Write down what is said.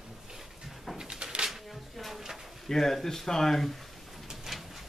Anything else, John? Yeah, at this time,